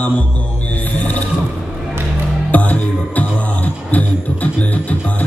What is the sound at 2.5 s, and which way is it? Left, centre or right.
Music, left.